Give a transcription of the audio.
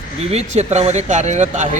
विविध क्षेत्रामध्ये कार्यरत आहेत.